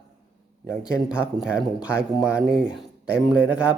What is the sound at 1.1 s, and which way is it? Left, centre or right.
Speech, centre.